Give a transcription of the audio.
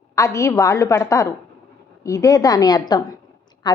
అది వాళ్ళు పడతారు. ఇదే దాని అర్థం.